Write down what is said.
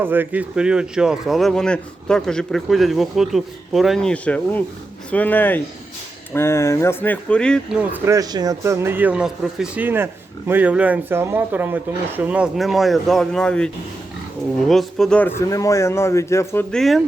За якийсь період часу. Але вони також і приходять в охоту пораніше. У свиней м'ясних порід, ну, схрещення це не є в нас професійне. Ми являємося аматорами, тому що в нас немає, да, навіть в господарстві немає навіть F1.